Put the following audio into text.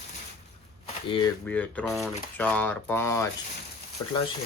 એક, બે, ત્રણ, ચાર, પાંચ, કેટલા છે?